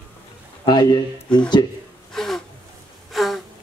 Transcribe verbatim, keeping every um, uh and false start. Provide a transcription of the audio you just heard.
Aye inche.